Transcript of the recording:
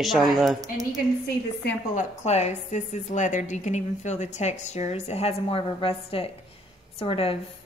On the And you can see the sample up close. This is leather. You can even feel the textures. It has more of a rustic sort of.